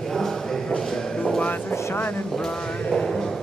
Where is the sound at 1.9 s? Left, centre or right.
Left.